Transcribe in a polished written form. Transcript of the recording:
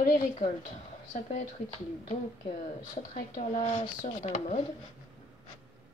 Les récoltes, ça peut être utile. Donc ce tracteur là sort d'un mode.